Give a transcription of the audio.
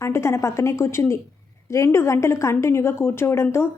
అంటూ తన పక్కనే కూర్చుంది. 2 గంటలు కంటిన్యూగా కూర్చోవడంతో.